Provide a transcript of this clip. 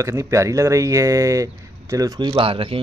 कितनी प्यारी लग रही है। चलो उसको भी बाहर रखें।